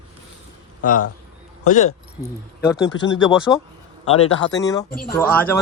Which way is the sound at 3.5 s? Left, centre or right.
Centre.